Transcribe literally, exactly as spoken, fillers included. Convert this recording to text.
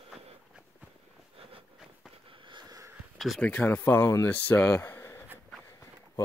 Just been kind of following this, uh, well,